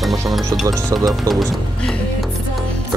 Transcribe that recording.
Потому что нам еще 2 часа до автобуса.